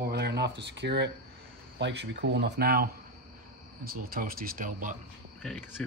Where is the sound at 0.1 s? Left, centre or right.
Right.